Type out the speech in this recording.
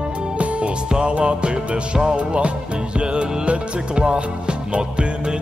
Устала ты дышала и еле текла, но ты меня.